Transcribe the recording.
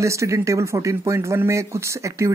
Listed in table 14.1 में कुछ activity.